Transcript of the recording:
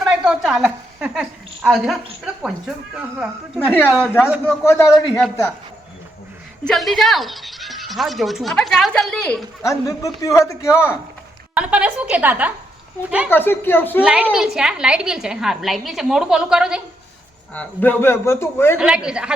તો ચાલે. આવજો. પેલા 500 રૂપિયા આપો છો. નહીં આવે, જાઓ તો કોઈ દાડો નહીં આપતા. જલ્દી જાઓ. હા, જઉં છું. હવે જાઓ જલ્દી. અને દૂધ દૂધ પીવું હોય તો કયો. અને તમે શું કહેતા હતા? હું તો કશું કેવું છું. લાઇટ બિલ છે, લાઇટ બિલ છે. હા, લાઇટ બિલ છે. મોડું પોલું કરો જઈ. હા, ઉભે ઉભે ઉભે તું એક લાઇટ બિલ છે. હા.